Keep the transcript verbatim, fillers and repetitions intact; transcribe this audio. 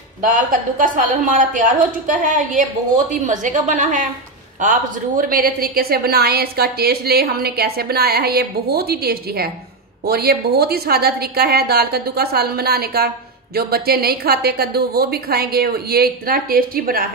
दाल कद्दू का सालन हमारा तैयार हो चुका है। ये बहुत ही मज़े का बना है। आप ज़रूर मेरे तरीके से बनाएं, इसका टेस्ट लें हमने कैसे बनाया है। ये बहुत ही टेस्टी है और ये बहुत ही सादा तरीका है दाल कद्दू का सालन बनाने का। जो बच्चे नहीं खाते कद्दू वो भी खाएंगे, ये इतना टेस्टी बना है।